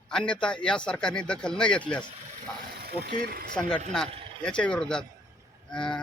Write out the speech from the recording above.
अन्यथा या सरकारने दखल न घेतल्यास वकील संघटना याच्या विरोधात.